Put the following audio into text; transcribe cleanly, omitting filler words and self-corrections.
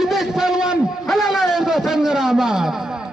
Бек палван, halal ayirdi otangga rahmat.